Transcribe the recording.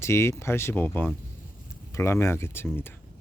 T85번 플라메아 개체입니다.